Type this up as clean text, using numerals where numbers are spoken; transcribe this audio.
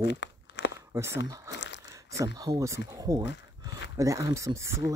Or some hoe or some whore, or that I'm some slut.